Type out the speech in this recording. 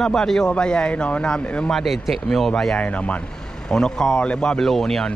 Nobody over here, you know. Now, my mother take me over here, you know, man. I wanna call the Babylonian.